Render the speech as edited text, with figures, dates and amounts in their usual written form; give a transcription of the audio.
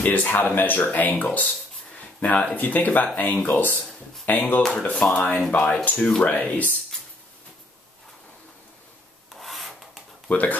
is how to measure angles. Now, if you think about angles, angles are defined by two rays with a